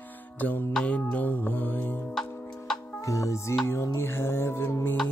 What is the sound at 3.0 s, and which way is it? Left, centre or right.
Music, left.